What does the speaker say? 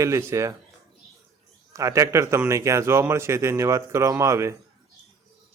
છે. આ ટ્રેક્ટર તમને ક્યાં જોવા મળશે તેની વાત કરવામાં આવે.